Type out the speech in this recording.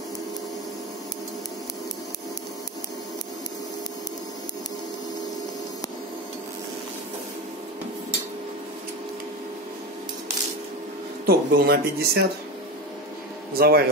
Ток был на 50. Заварил.